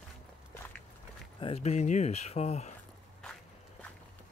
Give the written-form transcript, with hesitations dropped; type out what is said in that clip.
That is being used for.